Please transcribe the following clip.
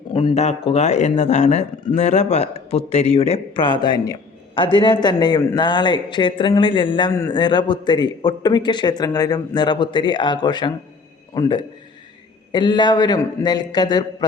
ഉണ്ടാക്കുക എന്നതാണ് നിറപുത്തരിയുടെ പ്രാധാന്യം. അതിനാൽ തന്നെയും നാളെ ക്ഷേത്രങ്ങളിലെല്ലാം നിറപുത്തരി, ഒട്ടുമിക്ക ക്ഷേത്രങ്ങളിലും നിറപുത്തരി ആഘോഷം ഉണ്ട്. എല്ലാവരും നെൽക്കതിർ.